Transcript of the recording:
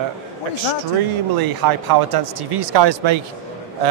Extremely high power density. These guys make